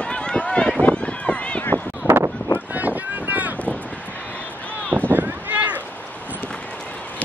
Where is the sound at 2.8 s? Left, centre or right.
Right.